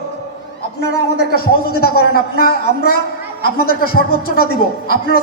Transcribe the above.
আপনারা আমাদেরকে সহযোগিতা করেন, আমরা আপনাদেরকে সর্বোচ্চটা দিব। আপনারা।